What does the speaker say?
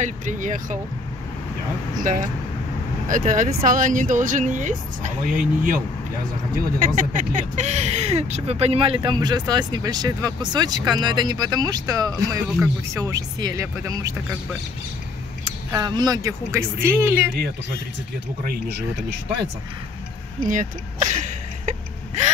Приехал. Я? Да. Это сало не должен есть. Сало я и не ел. Я заходил один раз за 5 лет. Чтобы вы понимали, там уже осталось небольшие два кусочка, но это не потому, что мы его как бы все уже съели, а потому что как бы многих угостили. Еврей, не еврей, а то, что я 30 лет в Украине жил, это не считается? Нет.